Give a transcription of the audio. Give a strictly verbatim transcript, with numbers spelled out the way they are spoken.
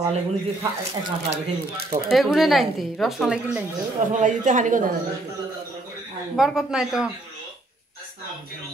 এগুলো নাইতে রসমালাই কিনলাই। রসমালাই দিতে হানি কথা। বরকত নাই তো।